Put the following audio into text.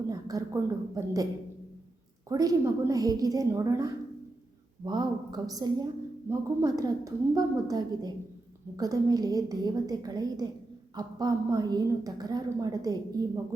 ಕರ್ಕೊಂಡು ಬಂದೆ. ಕೊಡಿಲಿ ಮಗುನ, ಹೇಗಿದೆ ನೋಡೋಣ. ವಾವ್ ಕೌಸಲ್ಯ, ಮಗು ಮಾತ್ರ ತುಂಬ ಮುದ್ದಾಗಿದೆ. ಮುಖದ ಮೇಲೆ ದೇವತೆ ಕಳೆ ಇದೆ. ಅಪ್ಪ ಅಮ್ಮ ಏನು ತಕರಾರು ಮಾಡದೆ ಈ ಮಗು.